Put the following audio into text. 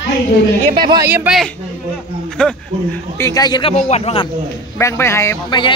อิ่มไปพ่อ อิ่มไป ปิ้งไก่กินกับพ่ออ้วนว่างั้น แบ่งไปให้แม่ใหญ่